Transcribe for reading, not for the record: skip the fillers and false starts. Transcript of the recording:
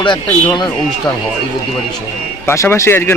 একটা এই ধরনের অনুষ্ঠান হয় এই বৈদ্যবাটি শহরে। পাশাপাশি আজকে।